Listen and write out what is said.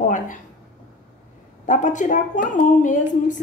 Olha, dá pra tirar com a mão mesmo, não precisa.